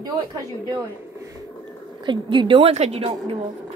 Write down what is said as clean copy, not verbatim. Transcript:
Do it because you do it. Cause you do it because you don't give a.